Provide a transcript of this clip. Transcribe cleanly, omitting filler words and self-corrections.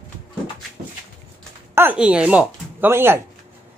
Ang ingay mo. Kamaingay.